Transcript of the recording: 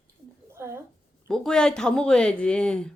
뭐가요? 먹어야 다 먹어야지.